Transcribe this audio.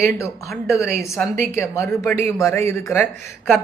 வேண்டும். ஆண்டவரை சந்திக்க மறுபடியும் வர இருக்கிற.